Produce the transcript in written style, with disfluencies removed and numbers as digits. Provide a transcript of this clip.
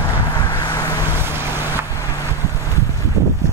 (no speech)